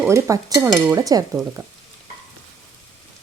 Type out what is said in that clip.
ഒരു പച്ചമുളക് കൂടെ ചേർത്ത് കൊടുക്കാം.